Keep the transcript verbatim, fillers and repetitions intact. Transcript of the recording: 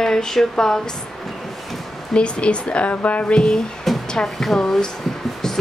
Shoebox. This is a very typical.